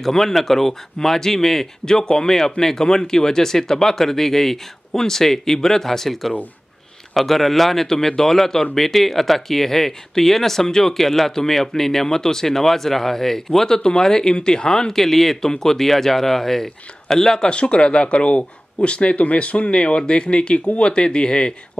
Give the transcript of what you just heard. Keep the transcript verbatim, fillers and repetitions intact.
घमंड न करो। माजी में जो कौमें अपने घमंड की वजह से तबाह कर दी गई, उनसे इबरत हासिल करो। अगर अल्लाह ने तुम्हें दौलत और बेटे अता किए हैं तो ये न समझो कि अल्लाह तुम्हें अपनी नेमतों से नवाज रहा है, वह तो तुम्हारे इम्तिहान के लिए तुमको दिया जा रहा है। अल्लाह का शुक्र अदा करो, उसने तुम्हें सुनने और देखने की कुव्वतें दी है।